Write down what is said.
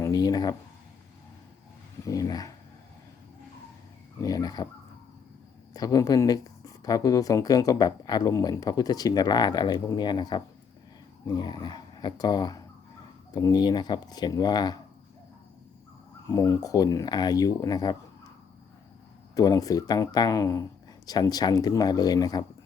นี้นะครับ นี่นะ เนี่ยนะครับ ถ้าเพื่อนๆนึกพระพุทธทรงเครื่องก็แบบอารมณ์เหมือนพระพุทธชินราชอะไรพวกนี้นะครับ เนี่ยนะแล้วก็ ตรงนี้นะครับ เขียนว่า มงคลอายุนะครับ ตัวหนังสือตั้งๆชันๆขึ้นมาเลยนะครับ